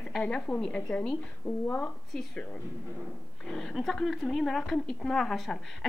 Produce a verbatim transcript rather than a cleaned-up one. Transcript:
آلاف ومئتين وتسعون. ننتقل للتمرين رقم اثنا عشر.